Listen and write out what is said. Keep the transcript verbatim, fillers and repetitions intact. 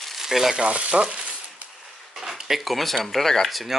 E la carta. E come sempre ragazzi andiamo.